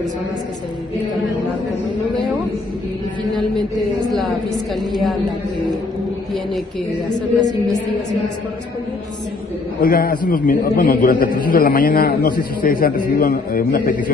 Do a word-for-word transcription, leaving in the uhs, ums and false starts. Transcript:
Personas que se dedican al narcomenudeo y finalmente es la Fiscalía la que tiene que hacer las investigaciones correspondientes. Oiga, hace unos minutos, bueno, durante el transcurso de la mañana, no sé si ustedes han recibido una petición.